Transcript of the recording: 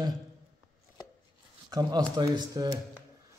Cam asta este.